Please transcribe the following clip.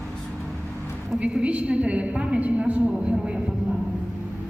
Увіковічнити пам'ять нашого героя Павла.